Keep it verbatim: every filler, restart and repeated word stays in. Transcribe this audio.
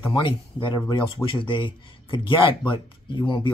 The money that everybody else wishes they could get, but you won't be.